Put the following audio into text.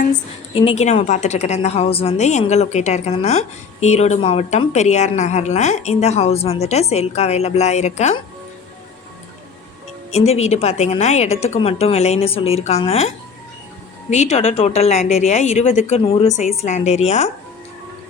இன்றைக்கி நம்ம பார்த்துட்ருக்கிற இந்த ஹவுஸ் வந்து எங்கே லொக்கேட்டாக இருக்குதுன்னா, ஈரோடு மாவட்டம் பெரியார் நகரில் இந்த ஹவுஸ் வந்துட்டு சேல்க்கு அவைலபிளாக இருக்குது. இந்த வீடு பார்த்திங்கன்னா இடத்துக்கு மட்டும் விலைன்னு சொல்லியிருக்காங்க. வீட்டோட total land area 20க்கு 100 size land area.